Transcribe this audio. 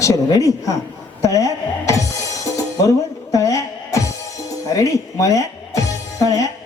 चलो, रेडी. हा, तळ्यात, बरोबर, तळ्यात, रेडी, मळ्यात, तळ्यात.